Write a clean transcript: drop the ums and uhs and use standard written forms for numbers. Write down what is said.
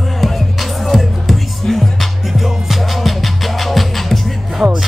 Oh.